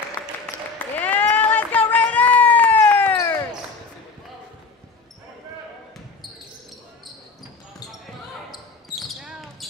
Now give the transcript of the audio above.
Yeah, let's go Raiders!